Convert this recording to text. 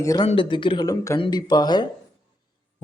இரண்டு திக்ர்களும் கண்டிப்பாக.